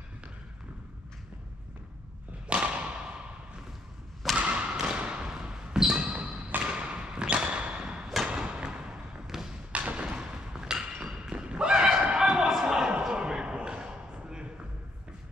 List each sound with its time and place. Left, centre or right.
2.4 s thump: right
4.4 s thump: right
5.3 s basketball bounce: centre
5.9 s basketball bounce: right
6.6 s a sound: right
8.3 s thump: right
9.3 s thump: centre
9.7 s thump: right
10.0 s thump: centre
13.1 s a sound: right